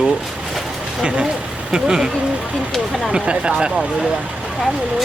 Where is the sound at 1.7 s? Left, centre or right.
Centre.